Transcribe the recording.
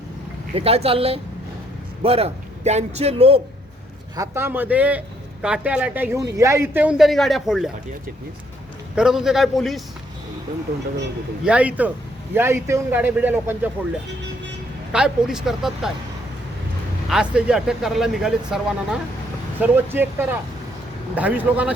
हे काय चाललंय? बरं, त्यांचे लोक हातामध्ये काट्या लाट्या घेऊन या इथे येऊन त्यांनी गाड्या फोडल्या. करत होते काय पोलीस? या इथे येऊन गाड्या बिड्या लोकांच्या फोडल्या. काय पोलीस करतात काय? आज ते जे अटक करायला निघालेत सर्वांना ना, सर्व चेक करा. 10-20 लोकांना.